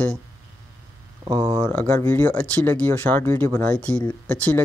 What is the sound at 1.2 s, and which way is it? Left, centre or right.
Speech, centre.